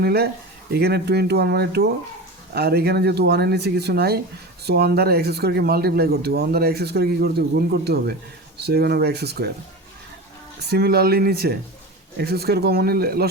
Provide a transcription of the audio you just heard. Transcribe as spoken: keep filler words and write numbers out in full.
নিলে এখানে two into one মানে টু, আর এখানে যেহেতু ওয়ানের নিচে কিছু নাই, সো ওয়ান দ্বারা এক্স স্কোয়ারকে মাল্টিপ্লাই করতে হবে। ওয়ান দ্বারা এক্স স্কোয়ার কী করতে হবে? গুণ করতে হবে। সো এখানে হবে x square. Similarly নিচে x square common নিলে।